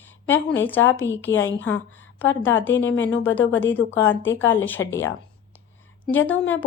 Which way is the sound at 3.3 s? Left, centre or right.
Centre.